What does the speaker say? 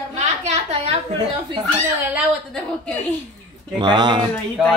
Más que hasta allá por la oficina del agua tenemos que ir. Que caiga el hoyito.